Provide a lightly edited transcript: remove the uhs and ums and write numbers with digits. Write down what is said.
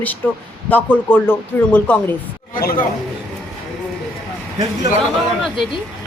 দখল করল তৃণমূল কংগ্রেস। জনগণের যেটি।